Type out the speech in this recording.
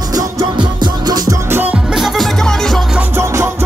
Jump, jump, jump, jump, jump, jump, jump. Me have to make your body jump, jump, jump, jump.